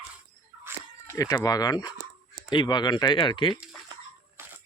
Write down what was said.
এটা বাগান, এই বাগানটাই আর কি।